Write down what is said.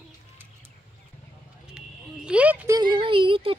अरे तेलवा, ई तो।